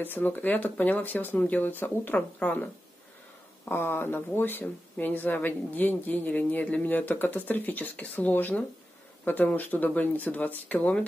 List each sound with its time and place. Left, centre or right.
0.0 s speech: left
3.7 s speech: left